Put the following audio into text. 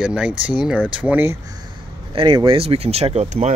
A 19 or a 20. Anyways, we can check out the mileage.